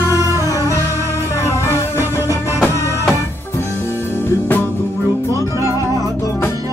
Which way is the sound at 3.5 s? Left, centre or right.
Left.